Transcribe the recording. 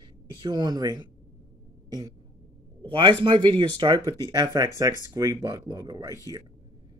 If you're wondering, why is my video start with the FXX Greenbug logo right here?